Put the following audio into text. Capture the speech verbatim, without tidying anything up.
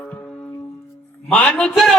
माणूस जर.